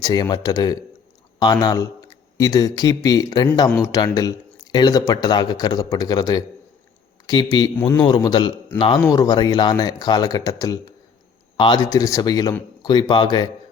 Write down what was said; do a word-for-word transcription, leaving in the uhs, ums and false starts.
நிச்சயமற்றது. ஆனால் இது கிபி இரண்டாம் நூற்றாண்டில் எழுதப்பட்டதாக கருதப்படுகிறது. கிபி முன்னூறு முதல் நானூறு வரையிலான காலகட்டத்தில் ஆதி திருச்சபையிலும் குறிப்பாக.